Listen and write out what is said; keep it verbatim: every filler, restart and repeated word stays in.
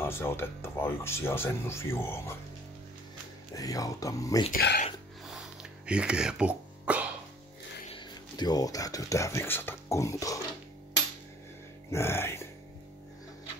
On se otettava yksi asennusjuoma. Ei auta mikään. Hikeä pukkaa. Mut joo, täytyy tää fiksata kuntoon. Näin.